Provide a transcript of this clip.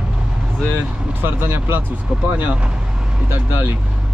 Z utwardzania placu, z kopania i tak dalej.